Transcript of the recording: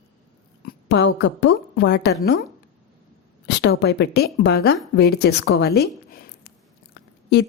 పావు కప్పు వాటర్ను స్టవ్ పై పెట్టి బాగా వేడి చేసుకోవాలి. ఈ